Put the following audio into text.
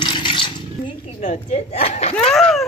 Nghĩ kỹ là chết.